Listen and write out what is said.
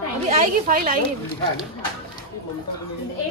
अभी आएगी, फाइल आएगी।